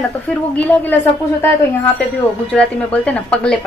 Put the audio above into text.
तो फिर वो गीला गीला सब कुछ होता है। तो यहाँ पे भी वो गुजराती में बोलते हैं ना, पगले।